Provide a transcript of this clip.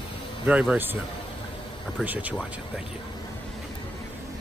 Very, very soon. I appreciate you watching. Thank you.